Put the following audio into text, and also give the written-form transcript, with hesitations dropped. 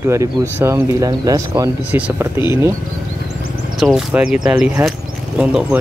2019, kondisi seperti ini. Coba kita lihat untuk.